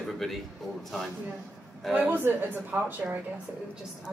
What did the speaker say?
Everybody all the time. Yeah. Well, it was a departure, I guess. It was just.